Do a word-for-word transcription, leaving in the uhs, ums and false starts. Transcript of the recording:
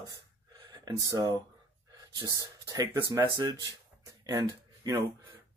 And so just take this message and, you know,